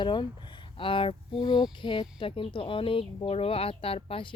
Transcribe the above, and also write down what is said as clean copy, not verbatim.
আর পুরো ক্ষেতটা কিন্তু অনেক বড়, আর তার পাশে।